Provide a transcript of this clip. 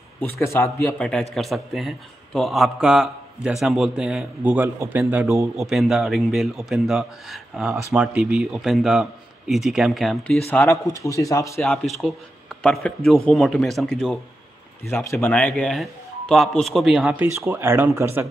उसके साथ भी आप अटैच कर सकते हैं। तो आपका जैसे हम बोलते हैं Google open the door, open the ring bell, open the smart TV, open the easy cam, तो ये सारा कुछ उस हिसाब से आप इसको परफेक्ट जो होम ऑटोमेशन के जो हिसाब से बनाया गया है तो आप उसको भी यहाँ पे इसको ऐड ऑन कर सकते।